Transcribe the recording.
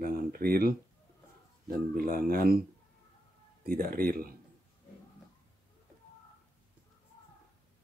Bilangan real dan bilangan tidak real.